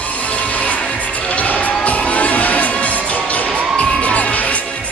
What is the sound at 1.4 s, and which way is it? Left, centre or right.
Music, left.